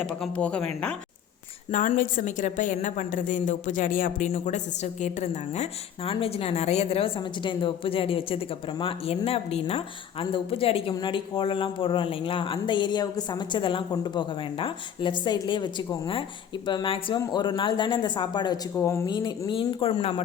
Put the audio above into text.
பக்கம் போக வேண்டாம். நான்வெஜ் சமைக்கிறப்ப என்ன பண்ணுறது இந்த உப்பு ஜாடியை அப்படின்னு கூட சிஸ்டர் கேட்டிருந்தாங்க. நான்வெஜ் நான் நிறைய தடவை சமைச்சிட்டேன் இந்த உப்பு ஜாடி வச்சதுக்கப்புறமா. என்ன அப்படின்னா, அந்த உப்பு ஜாடிக்கு முன்னாடி கோலம்லாம் போடுறோம் இல்லைங்களா, அந்த ஏரியாவுக்கு சமைச்சதெல்லாம் கொண்டு போக வேண்டாம், லெஃப்ட் சைட்லேயே வச்சுக்கோங்க. இப்போ மேக்ஸிமம் ஒரு நாள் தானே அந்த சாப்பாடை வச்சுக்குவோம். மீன் குழம்புனா.